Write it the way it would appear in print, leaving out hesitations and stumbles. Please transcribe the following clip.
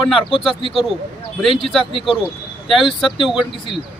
Narco चाचणी करू, ब्रेनची चाचणी करू, त्यावेळी सत्य उघडकीस येईल.